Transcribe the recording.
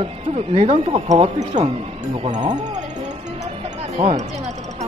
ちょっと値段とか変わってきちゃうのかな。そうですね、週末とかで運賃はちょっと変